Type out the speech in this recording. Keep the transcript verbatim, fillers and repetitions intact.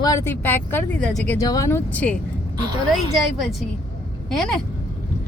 સવારથી પેક કરી દીધા છે કે જવાનું જ છે, એ તો રહી જાય પછી, હે ને?